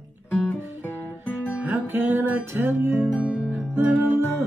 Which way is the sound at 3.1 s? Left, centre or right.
Centre.